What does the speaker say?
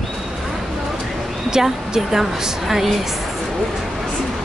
Ya llegamos, ahí es.